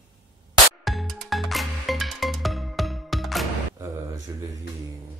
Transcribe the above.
Je le vis.